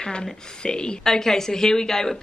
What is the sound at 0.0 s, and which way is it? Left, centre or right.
Speech, left.